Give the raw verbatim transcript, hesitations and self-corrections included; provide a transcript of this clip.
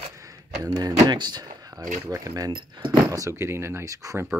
And then next, I would recommend also getting a nice crimper.